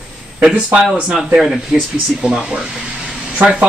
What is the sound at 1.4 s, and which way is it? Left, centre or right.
Speech, centre.